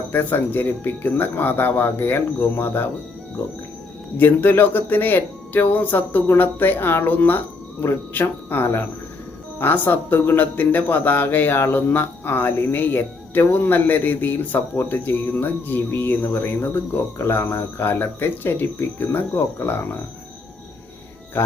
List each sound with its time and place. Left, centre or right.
0.1 s speech: left
4.2 s speech: left